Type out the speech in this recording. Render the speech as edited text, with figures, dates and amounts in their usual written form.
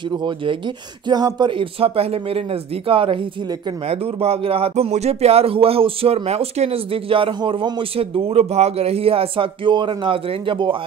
शुरू हो जाएगी कि यहाँ पर इरसा पहले मेरे नज़दीक आ रही थी लेकिन मैं दूर भाग रहा था, मुझे प्यार हुआ है उससे और मैं उसके नज़दीक जा रहा हूँ और वो मुझसे दूर भाग रही है, ऐसा क्यों? और नाज़रीन जब वो